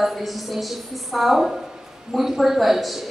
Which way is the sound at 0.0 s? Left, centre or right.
Centre.